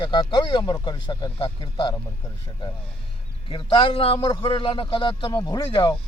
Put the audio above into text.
કાં કવિ અમર કરી શકે ને કાં કીર્તાર અમર કરી શકે. કીર્તારના અમર કરેલાને કદાચ તમે ભૂલી જાઓ.